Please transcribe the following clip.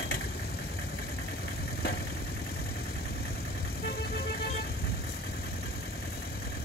(no speech)